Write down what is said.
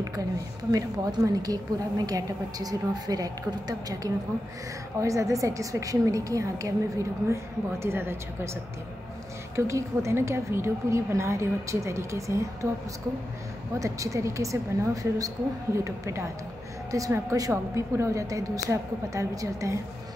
करने में। पर मेरा बहुत मन है कि एक पूरा मैं गेटअप अच्छे से लूँ, फिर एक्ट करूँ, तब जाके मेरे को और ज़्यादा सेटिस्फेक्शन मिले कि हाँ कि अब मैं वीडियो में बहुत ही ज़्यादा अच्छा कर सकती हूँ। क्योंकि एक होता है ना कि आप वीडियो पूरी बना रहे हो अच्छे तरीके से, तो आप उसको बहुत अच्छे तरीके से बनाओ, फिर उसको यूट्यूब पे डाल दो, तो इसमें आपका शौक़ भी पूरा हो जाता है, दूसरा आपको पता भी चलता है।